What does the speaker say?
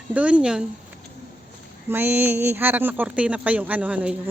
Doon yun. May harang na kortina pa yung ano yung.